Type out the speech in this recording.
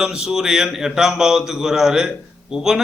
சூரியன் 8ஆம் பாவத்துக்கு வராரு. உப.